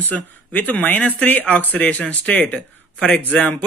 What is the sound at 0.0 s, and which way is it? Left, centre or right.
Speech, left.